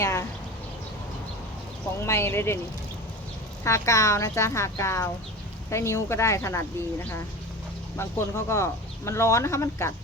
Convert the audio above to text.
ของใหม่เลยเดี๋ยวนี้ ทากาวนะจ๊ะทากาวใช้นิ้วก็ได้ถนัดดีนะคะ บางคนเขาก็มันร้อนนะคะ มันกัด